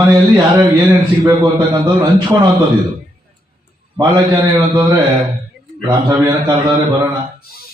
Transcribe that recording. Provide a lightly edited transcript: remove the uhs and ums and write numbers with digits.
ಮನೆಯಲ್ಲಿ ಯಾರ್ಯಾರು ಏನೇನು ಸಿಗಬೇಕು ಅಂತಕ್ಕಂಥದ್ದು ಹಂಚ್ಕೊಳೋಂಥದ್ದು ಇದು. ಬಹಳ ಜನ ಏನಂತಂದ್ರೆ, ಗ್ರಾಮ ಸಭೆ ಏನೋ ಕರೆದಾರೆ ಬರೋಣ.